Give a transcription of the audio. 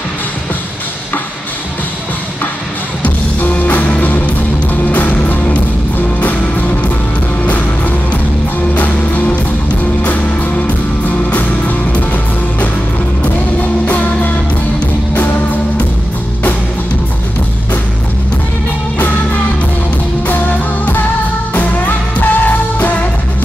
Women come and women go. Women come and women go over and over.